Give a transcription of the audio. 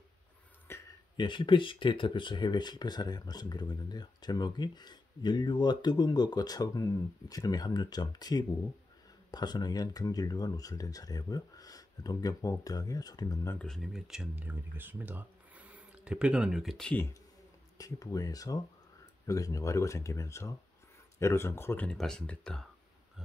예, 실패 지식 데이터베이스 해외 실패 사례 말씀드리고 있는데요. 제목이 연료와 뜨거운 것과 차가운 기름의 합류점 T부 파손에 의한 경질유가 누설된 사례고요. 동경공업대학의 소리명란 교수님이 지은 내용이 되겠습니다. 대표적으로는 여기 T부에서 여기서 이제 와류가 생기면서 erosion corrosion이 발생됐다.